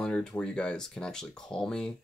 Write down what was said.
To where you guys can actually call me.